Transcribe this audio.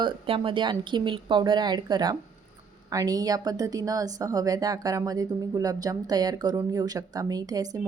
त्यामध्ये आणखी milk powder add करा आणि या पद्धतीनं असं हव्या त्या आकारामध्ये तुम्ही गुलाबजाम तयार करून घेऊ शकता. मी इथे असे.